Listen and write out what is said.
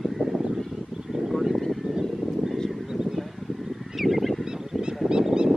Recording.